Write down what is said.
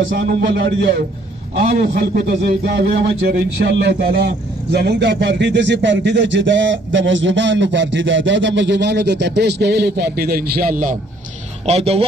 کسان هم ولاړ دي او عامو خلکو ته زه دا وایم چې ان شاء الله تعالی زمونږ دا پارټي داسې پارټي ده چې دا د مظلومانو پارټي ده، دا د مظلومانو د تپوس کولو پارټي ده ان شاء الله. او د.